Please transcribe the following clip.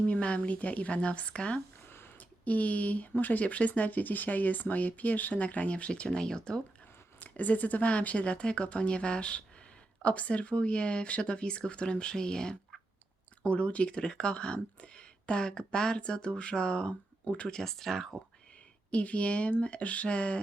Imię mam Lidia Iwanowska i muszę się przyznać, że dzisiaj jest moje pierwsze nagranie w życiu na YouTube. Zdecydowałam się dlatego, ponieważ obserwuję w środowisku, w którym żyję, u ludzi, których kocham, tak bardzo dużo uczucia strachu. I wiem, że